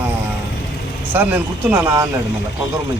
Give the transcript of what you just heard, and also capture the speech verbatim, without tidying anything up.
Sir నేను గుర్తున్నానా అన్నాడు. మళ్ళీ కొందరు మంచి.